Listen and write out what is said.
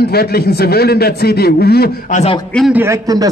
Verantwortlichen sowohl in der CDU als auch indirekt in der